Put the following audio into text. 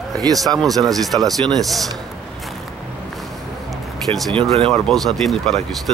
Aquí estamos en las instalaciones que el señor René Barbosa tiene para que usted